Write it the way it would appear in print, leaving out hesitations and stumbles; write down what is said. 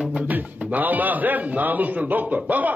Namahrem namustur doktor. Baba.